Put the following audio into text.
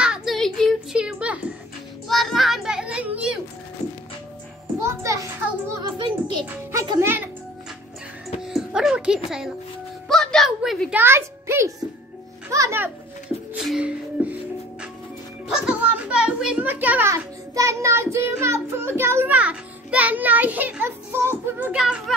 The YouTuber, but I'm better than you. What the hell was I thinking? Heck, man. Why do I keep saying that? But don't worry, guys. Peace. Oh no. Put the Lambo in my garage. Then I zoom out from my garage. Then I hit the fork with my garage.